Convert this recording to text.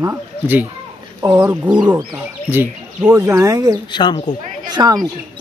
जी। और गुड़ होता है जी, वो जाएंगे शाम को। शाम को।